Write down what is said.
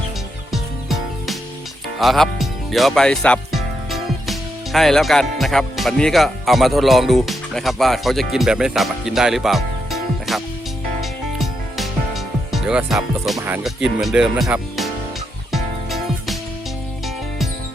เอาครับ เดี๋ยวไปสับ ให้แล้วกันนะครับ วันนี้ก็เอามาทดลองดูนะครับ ว่าเขาจะกินแบบไม่สับอะกินได้หรือเปล่า นะครับ เดี๋ยวก็สับผสมอาหารก็กินเหมือนเดิมนะครับ